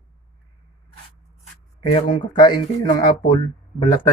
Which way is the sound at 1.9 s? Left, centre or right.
Centre.